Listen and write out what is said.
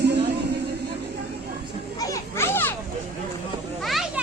Hayır, hayır.